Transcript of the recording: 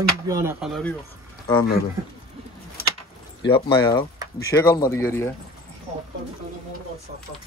Bir alakaları yok. Anladım. Yapma ya. Bir şey kalmadı geriye. Altta bir tane mor var, sakat.